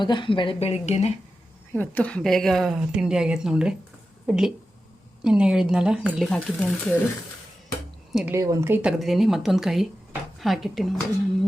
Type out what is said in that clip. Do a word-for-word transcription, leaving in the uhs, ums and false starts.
ಇವಾಗ ಬೆಳೆ ಬೆಳಿಗ್ಗೆನೆ ಇವತ್ತು ಬೇಗ ತಿಂಡಿ ಆಗೈತೆ ನೋಡಿರಿ. ಇಡ್ಲಿ ನಿನ್ನೆ ಹೇಳಿದ್ನಲ್ಲ, ಇಡ್ಲಿಗೆ ಹಾಕಿದ್ದೆ ಅಂತೇಳಿ. ಇಡ್ಲಿ ಒಂದು ಕೈ ತೆಗ್ದಿದ್ದೀನಿ, ಮತ್ತೊಂದು ಕೈ ಹಾಕಿಟ್ಟು ನೋಡಿರಿ ನಾನು.